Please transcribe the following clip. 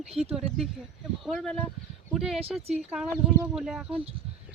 ভিতরের দিকে। ভোরবেলা উঠে এসেছি কাঁকড়া ধরবো বলে। এখন।